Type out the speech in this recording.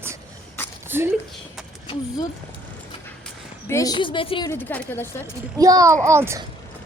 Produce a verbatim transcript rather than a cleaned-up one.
İlk uzun beş yüz metre yürüdük arkadaşlar. Ya alt.